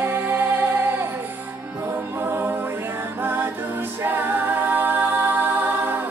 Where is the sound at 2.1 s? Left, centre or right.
Right.